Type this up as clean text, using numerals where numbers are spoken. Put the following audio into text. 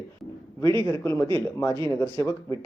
विडी घरकुलमधील माजी नगरसेवक.